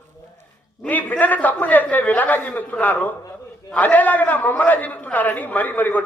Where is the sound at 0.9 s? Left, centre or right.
Left.